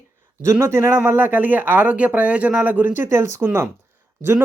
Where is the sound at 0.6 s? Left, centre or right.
Right.